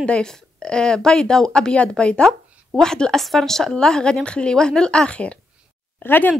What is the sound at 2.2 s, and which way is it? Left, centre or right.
A woman's voice, centre.